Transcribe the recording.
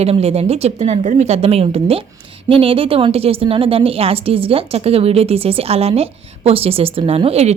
లేదండి, చెప్తున్నాను కదా, మీకు అర్థమై ఉంటుంది. నేను ఏదైతే వంట చేస్తున్నానో దాన్ని యాస్టీజ్గా చక్కగా వీడియో తీసేసి అలానే పోస్ట్ చేసేస్తున్నాను, ఎడిట్.